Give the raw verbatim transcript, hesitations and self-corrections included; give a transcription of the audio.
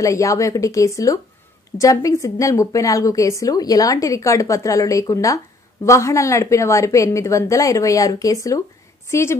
యాభై ఒకటి కేసులు, జంపింగ్ సిగ్నల్ ముప్పై నాలుగు కేసులు, ఎలాంటి రికార్డు పత్రాలు లేకుండా వాహనాలు నడిపిన వారిపై ఎనిమిది వందల ఇరవై ఆరు కేసులు, సీజ్.